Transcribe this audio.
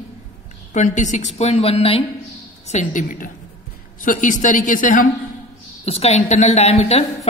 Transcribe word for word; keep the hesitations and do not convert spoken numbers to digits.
twenty six point one nine centimetre. So इस तरीके से हम उसका इंटरनल डायमीटर।